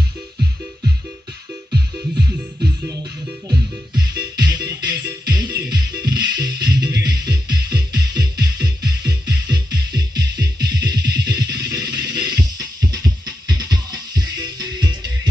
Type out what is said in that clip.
This is special performance HKS Project Remix.